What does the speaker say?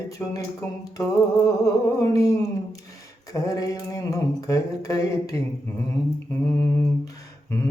നിൽക്കും തോണി കരയിൽ നിന്നും കയർ കയറ്റി.